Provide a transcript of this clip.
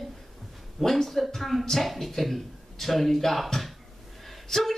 When's the Pantechnicon turning up? So we